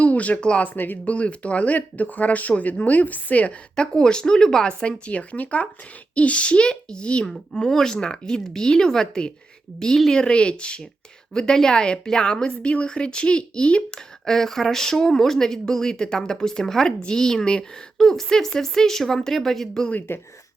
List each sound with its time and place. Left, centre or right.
0.0 s speech: left
3.8 s speech: centre
20.1 s speech: left